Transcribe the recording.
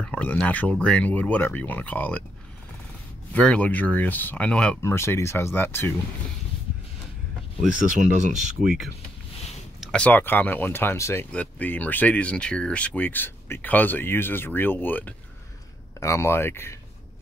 Or the natural grain wood, whatever you want to call it. Very luxurious. I know how Mercedes has that too. At least this one doesn't squeak. I saw a comment one time saying that the Mercedes interior squeaks because it uses real wood. And I'm like,